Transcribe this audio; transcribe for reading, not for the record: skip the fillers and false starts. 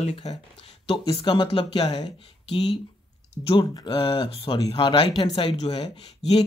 लिखा है। तो इसका मतलब क्या है कि जो सॉरी हाँ right hand side जो है ये।